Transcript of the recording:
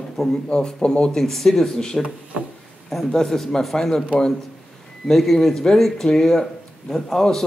of promoting citizenship. And that is my final point, making it very clear that our